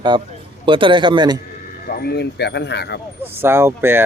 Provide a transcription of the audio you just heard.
ครับ เปิดเท่าไหร่ครับแม่นี่ 28,500ครับ 28